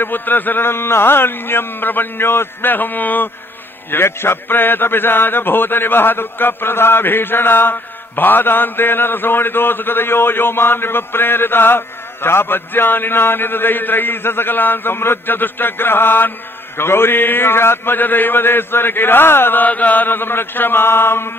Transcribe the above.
పుత్ర శరణం నాణ్యం ప్రపంచోస్మ్యహం. యక్ష ప్రేత పిశాచ భూత నివహ దుఃఖ ప్రదా భీషణ బాధాంతేన రసోణితో సుఖదయో యో మాన్ ప్రేరిత చాపద్యాని నాని దైత్రయీ సకలాన్ సంహృత్య దుష్టగ్రహాన్ గౌరీశాత్మజ దైవదేశ్వర కిరాదాగార సంరక్ష మాం.